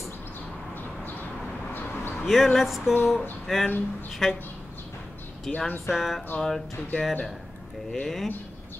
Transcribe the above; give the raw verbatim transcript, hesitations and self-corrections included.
Yeah, let's go and check the answer all together. Okay.